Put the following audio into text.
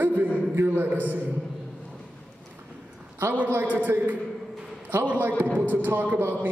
Living your legacy. I would like people to talk about me.